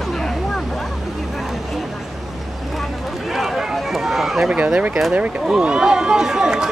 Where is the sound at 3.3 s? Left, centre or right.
Centre.